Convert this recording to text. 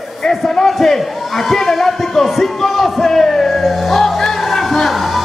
Esta noche, aquí en el Ático 512. ¡Ok, raza!